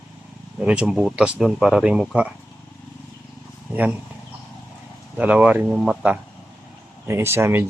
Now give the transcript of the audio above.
Meron siyang butas doon para rin mukha. Ayan. Dalawa rin yung mata. Yung isa medyo